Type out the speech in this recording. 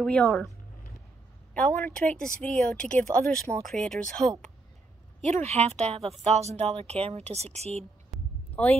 We are. Now I wanted to make this video to give other small creators hope. You don't have to have a $1,000 camera to succeed. All you